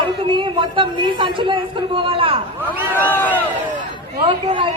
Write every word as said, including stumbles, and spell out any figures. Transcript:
సరుకుని మొత్తం మీ సంచులో వేసుకుని పోవాలా? ఓకే మరి.